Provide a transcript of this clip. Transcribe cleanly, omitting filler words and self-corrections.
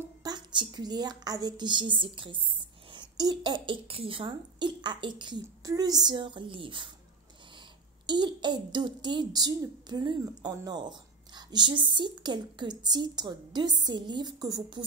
Particulière avec Jésus-Christ. Il est écrivain, il a écrit plusieurs livres. Il est doté d'une plume en or. Je cite quelques titres de ses livres que vous pouvez.